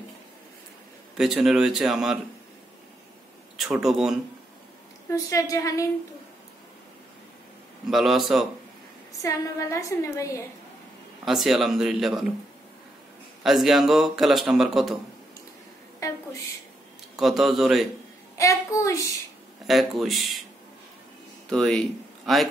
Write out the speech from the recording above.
পেছনে রয়েছে আমার ছোট বোন নুসরাত জাহান ইন্তু। ভালো আছো? আপনি ভালো আছেন না ভাইয়া? আছি আলহামদুলিল্লাহ ভালো। আজকে আঙ্গ ক্লাস নাম্বার কত? 21। কত জোরে? 21। 21। তো এই আই।